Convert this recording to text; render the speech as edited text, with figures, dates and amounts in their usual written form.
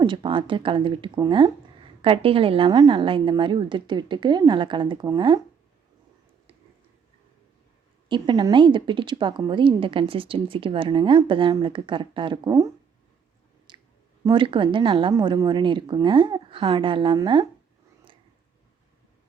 கொஞ்சம் பார்த்து கலந்து விட்டுக்கோங்க. கட்டிகள் இல்லாமல் நல்லா இந்த மாதிரி உதிர்த்து விட்டுக்கு நல்லா கலந்துக்கோங்க. இப்போ நம்ம இதை பிடிச்சு பார்க்கும்போது இந்த கன்சிஸ்டன்சிக்கு வரணுங்க. அப்போ தான் நம்மளுக்கு கரெக்டாக இருக்கும். முறுக்கு வந்து நல்லா மொறு மொறுன்னு இருக்குங்க, ஹார்டாக இல்லாமல்.